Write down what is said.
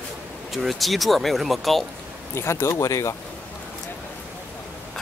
就是基座没有这么高。你看德国这个。